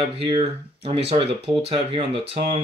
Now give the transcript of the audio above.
Here, I mean, sorry, the pull tab here on the tongue.